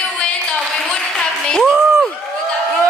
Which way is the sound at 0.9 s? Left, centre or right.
Centre.